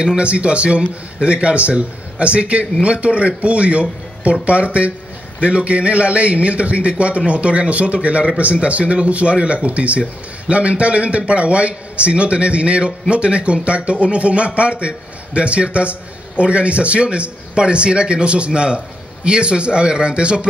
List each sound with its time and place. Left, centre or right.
0.0 s speech: right